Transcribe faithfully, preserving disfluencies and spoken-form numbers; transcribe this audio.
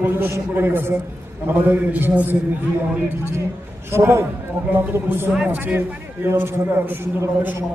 পরিদর্শন করে গেছেন আমাদের এডিশনাল সেক্রেটারি, আমাদের ডিজি, সবাই অক্লান্ত পরিশ্রমে আজকে এই অনুষ্ঠানটা এত সুন্দরভাবে সমাপ্ত।